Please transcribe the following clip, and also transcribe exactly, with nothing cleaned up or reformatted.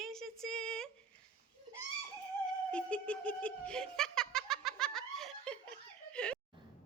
এসেছে।